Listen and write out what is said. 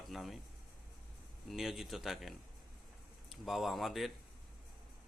নামে নিয়োজিত থাকেন। বাবা আমাদের।